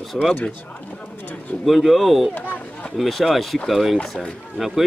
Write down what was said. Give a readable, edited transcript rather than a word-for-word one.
Kwa sababu ugonjwa huo umeshawashika wengi sana na kweli.